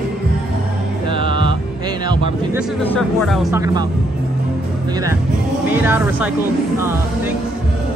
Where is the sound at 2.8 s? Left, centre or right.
Centre.